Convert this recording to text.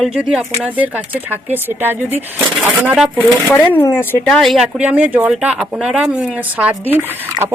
যদি আপনাদের কাছে থাকে, সেটা যদি আপনারা প্রয়োগ করেন, সেটা এই অ্যাকোয়ারিয়ামের জলটা আপনারা 7 দিন।